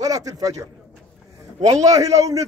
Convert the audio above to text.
صلاة الفجر. والله لو.